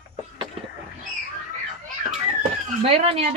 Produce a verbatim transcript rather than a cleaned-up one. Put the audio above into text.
Bayran niya.